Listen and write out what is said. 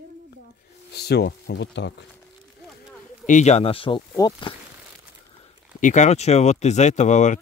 Все, вот так. И я нашел. Оп. И, короче, вот из-за этого.